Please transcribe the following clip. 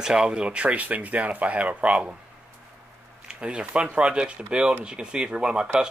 That's how I will trace things down if I have a problem. These are fun projects to build. As you can see, if you're one of my customers,